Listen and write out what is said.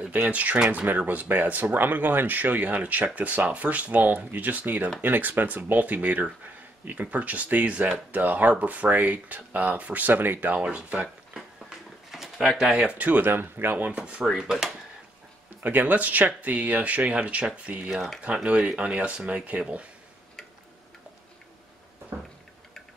Advanced transmitter was bad. So I'm going to go ahead and show you how to check this out. First of all, you just need an inexpensive multimeter. You can purchase these at Harbor Freight for $7, $8. In fact, I have two of them. I got one for free. But again, let's check the show you how to check the continuity on the SMA cable.